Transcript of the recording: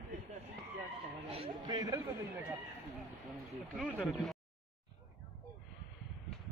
پیدل به.